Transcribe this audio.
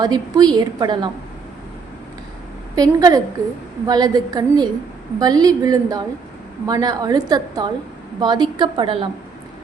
பாதிப்பு ஏற்படலாம். பெண்களுக்கு வலது கண்ணில் பல்லி விழுந்தால் மன அழுத்தத்தால் பாதிக்கப்படலாம்.